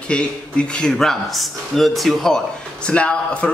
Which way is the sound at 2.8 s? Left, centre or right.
Centre.